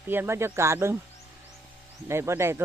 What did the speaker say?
เปลี่ยนบรรยากาศเบิ่ง ได้บ่ได้ก็